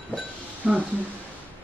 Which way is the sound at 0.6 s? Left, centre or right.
Right.